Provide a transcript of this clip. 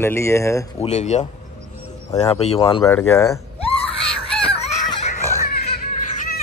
Finally ये है pool area और यहाँ पे युवान बैठ गया है।